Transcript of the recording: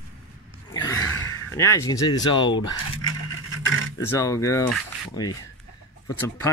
And now, as you can see, this old girl, we put some